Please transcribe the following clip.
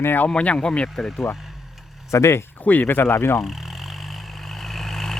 แน่เอามายั่งพ่อเม็ดก็ได้ตัว สะเด้คุยไปสลาพี่น้อง